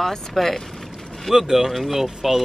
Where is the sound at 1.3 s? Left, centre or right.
Centre.